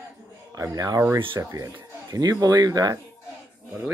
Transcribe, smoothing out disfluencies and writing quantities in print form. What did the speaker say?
I'm now a recipient. Can you believe that? But at